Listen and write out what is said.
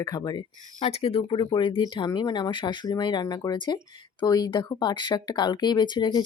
খাবারে। আজকে দুপুরে পরিধির ঠাম্মি মানে আমার শাশুড়ি মাই রান্না করেছে। তো ওই দেখো পাট শাকটা কালকেই বেছে রেখেছে।